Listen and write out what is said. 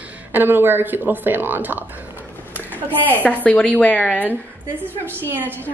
And I'm gonna wear a cute little flannel on top. Okay. Cecily, what are you wearing? This is from Shein. I